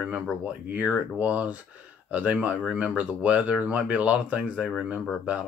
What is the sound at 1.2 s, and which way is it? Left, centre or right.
Speech, centre.